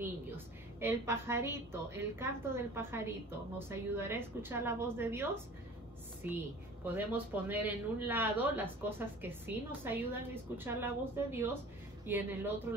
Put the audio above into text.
Niños, el pajarito, el canto del pajarito, ¿nos ayudará a escuchar la voz de Dios? Sí, podemos poner en un lado las cosas que sí nos ayudan a escuchar la voz de Dios y en el otro.